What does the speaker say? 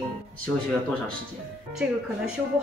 修一修要多少时间？这个可能修不